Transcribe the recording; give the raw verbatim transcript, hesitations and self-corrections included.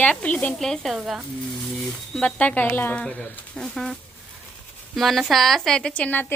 Apple దీంట్లో వేసావుగా, బత్తాకాయలా? ఆహా. మొన్న సాస్ అయితే చిన్న.